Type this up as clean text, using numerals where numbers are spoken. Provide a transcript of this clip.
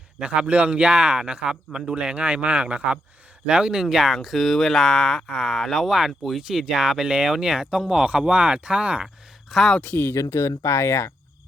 นะครับ เรื่องหญ้านะครับ มันดูแลง่ายมากนะครับ แล้วอีกหนึ่งอย่างคือเวลาเราหว่านปุ๋ยฉีดยาไปแล้วเนี่ยต้องบอกครับว่าถ้าข้าวถี่จนเกินไปอ่ะ